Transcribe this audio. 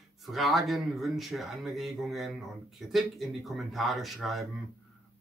Fragen, Wünsche, Anregungen und Kritik in die Kommentare schreiben.